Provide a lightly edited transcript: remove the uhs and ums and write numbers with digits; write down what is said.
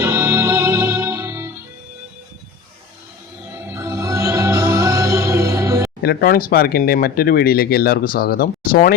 Electronics പാർക്കിന്റെ മറ്റൊരു വീഡിയോയിലേക്ക് എല്ലാവർക്കും സ്വാഗതം. സോണി.